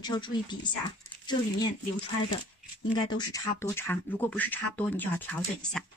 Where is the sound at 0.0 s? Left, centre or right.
Centre.